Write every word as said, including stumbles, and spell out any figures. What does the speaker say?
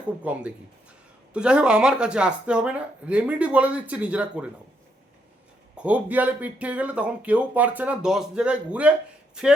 খুব কম দেখি। তো যাই হোক, আমার কাছে আসতে হবে না, রেমেডি বলে দিচ্ছি, নিজেরা করে নাও। খুব দেয়ালে পিঠ ঠেকে গেলে তখন কেউ পারছে না, দশ জায়গায় ঘুরে ফের।